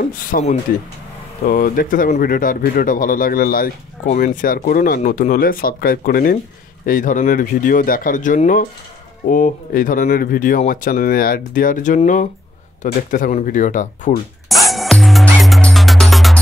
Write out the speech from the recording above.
সামন্তী। তো দেখতে থাকুন ভিডিওটা, আর ভিডিওটা ভালো লাগলে like, comment, share করুন, আর নতুন হলে সাবস্ক্রাইব করে নিন এই ধরনের ভিডিও দেখার জন্য ও এই ধরনের ভিডিও আমার চ্যানেলে অ্যাড দেওয়ার জন্য। তো দেখতে থাকুন ভিডিওটা ফুল।